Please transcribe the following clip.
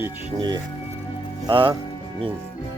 Вічні. Амінь.